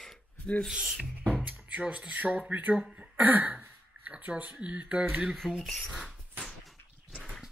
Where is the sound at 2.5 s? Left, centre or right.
Right.